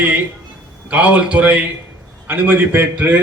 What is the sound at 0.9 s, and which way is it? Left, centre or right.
A man's voice, right.